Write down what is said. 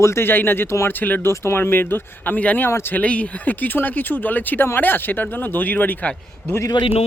বলতে যাই না যে তোমার ছেলের দোষ, তোমার মেয়ের দোষ। আমি জানি আমার ছেলেই কিছু না কিছু জলের ছিটা মারে, আর সেটার জন্য ধজির বাড়ি খায়। ধজির বাড়ি।